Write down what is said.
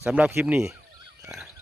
สำหรับคลิปนี้